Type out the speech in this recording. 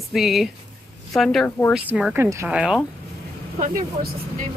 The Thunder Horse Mercantile. Thunder Horse is the name.